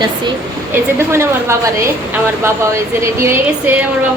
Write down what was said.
আছি। এই যে দেখুন আমার বাবারে, আমার বাবা ওই যে রেডি হয়ে গেছে। আমার বাবা।